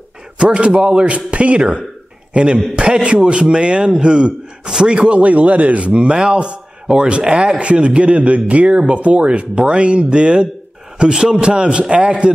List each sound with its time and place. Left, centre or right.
0.4 s a man's voice: right